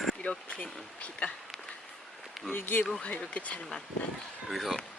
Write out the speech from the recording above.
이렇게 비가 일기예보가 이렇게 잘 맞다. 여기서.